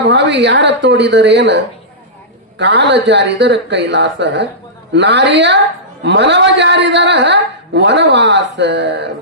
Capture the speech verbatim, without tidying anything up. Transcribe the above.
ಬಾವಿ ಯಾರ ತೋಡಿದರೇನ, ಕಾಲ ಜಾರಿದರ ಕೈಲಾಸ, ನಾರಿಯ ಮನವ ಜಾರಿದರ ವನವಾಸ.